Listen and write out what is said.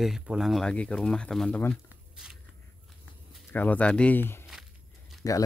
Pulang lagi ke rumah teman-teman. Kalau tadi nggak.